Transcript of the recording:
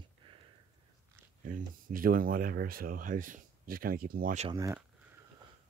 And doing whatever, so I just kind of keep watch on that.